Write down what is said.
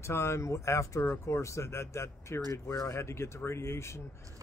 Time after, of course, that period where I had to get the radiation.